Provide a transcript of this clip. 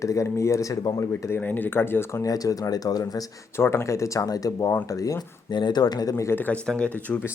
కానీ మీ area side బొమ్మలు పెట్టేది కానీ అన్ని రికార్డ్ చేసుకొని వినాయక చవితి నాడు అయితే వదలండి ఫ్రెండ్స్. చూడటానికి అయితే చాలా అయితే బాగుంటుంది. నేనైతే వాటిని అయితే మీకైతే ఖచ్చితంగా అయితే చూపిస్తాను.